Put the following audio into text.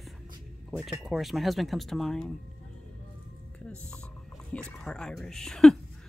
Which, of course, my husband comes to mind because he is part Irish.